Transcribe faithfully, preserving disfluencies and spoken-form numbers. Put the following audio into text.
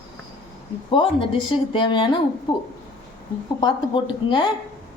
இப்போது அந்த டிஷ்ஷுக்கு தேவையான உப்பு உப்பு பார்த்து போட்டுக்குங்க.